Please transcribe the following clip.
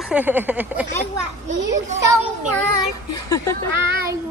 I love you so much. I